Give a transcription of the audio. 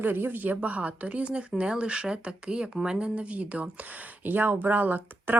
Кольорів є багато різних, не лише такий, як в мене на відео. Я обрала.